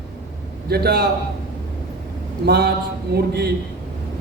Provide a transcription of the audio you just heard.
যেটা মাছ, মুরগি।